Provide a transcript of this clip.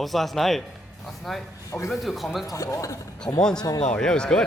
What was last night? Last night? Oh, we went to Common Thonglor. Come on, Thonglor. Yeah, it was good.